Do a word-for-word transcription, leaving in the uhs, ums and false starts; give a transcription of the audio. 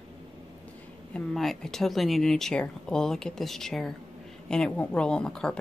And my, I totally need a new chair. Oh, look at this chair. And it won't roll on the carpet.